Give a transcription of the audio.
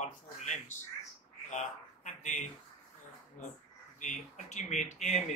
All four limbs. And the ultimate aim